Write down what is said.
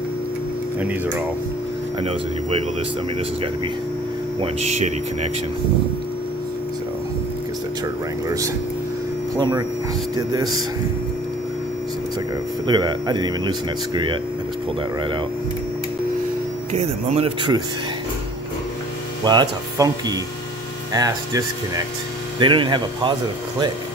And these are all, I notice as you wiggle this, I mean, this has got to be one shitty connection. So I guess the Turd Wranglers plumber did this. So it looks like look at that. I didn't even loosen that screw yet. I just pulled that right out. Okay, the moment of truth. Wow, that's a funky ass disconnect. They don't even have a positive click.